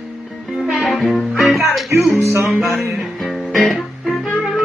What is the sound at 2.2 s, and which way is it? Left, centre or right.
Music, right.